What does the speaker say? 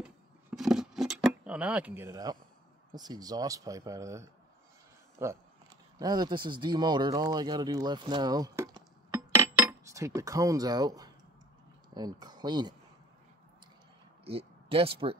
Oh, now I can get it out. That's the exhaust pipe out of that. But now that this is demotored, all I gotta do left now is take the cones out and clean it. It desperately